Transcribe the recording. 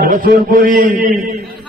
Rasulpuri.